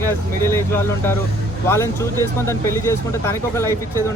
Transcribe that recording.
Middle age వాళ్ళు ఉంటారు. వాళ్ళని చూస్ చేసుకొని తను పెళ్లి చేసుకుంటే తనకి ఒక లైఫ్ ఇచ్చేది.